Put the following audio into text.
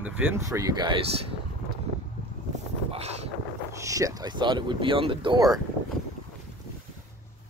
The VIN for you guys. Ah, shit, I thought it would be on the door.